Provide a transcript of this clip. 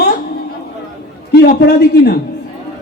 কি অপরাধী কি না?